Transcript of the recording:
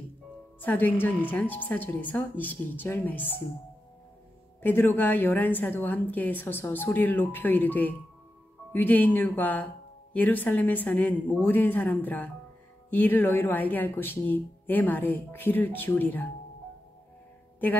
사도행전 2장 14절에서 21절 말씀. 베드로가 11사도와 함께 서서 소리를 높여 이르되 유대인들과 예루살렘에 사는 모든 사람들아, 이 일을 너희로 알게 할 것이니 내 말에 귀를 기울이라. 때가